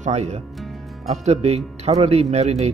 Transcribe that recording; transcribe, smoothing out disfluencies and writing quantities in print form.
Fire after being thoroughly marinated.